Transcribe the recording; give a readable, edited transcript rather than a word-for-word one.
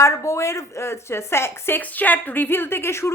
বউয়ের sex chat reveal থেকে শুরু।